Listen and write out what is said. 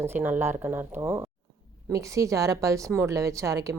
நல்லா இருக்குன்னு அர்த்தம். மிக்ஸி ஜாரை பல்ஸ் மோடில் வச்சு அரைக்கும்.